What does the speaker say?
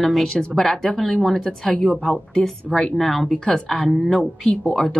Animations, but I definitely wanted to tell you about this right now because I know people are